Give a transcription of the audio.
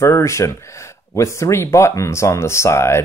version with three buttons on the side.